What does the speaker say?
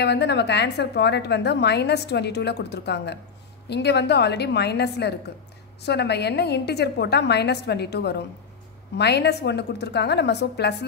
வந்து நமக்கு answer product வந்து -22ல் கொடுத்துருக்காங்க. இங்கே வந்து ஆல்ரெடி மைனஸில் இருக்குது. ஸோ நம்ம என்ன இன்டிஜர் போட்டால் -22 வரும்? -1 கொடுத்துருக்காங்க. நம்ம ஸோ ப்ளஸில்.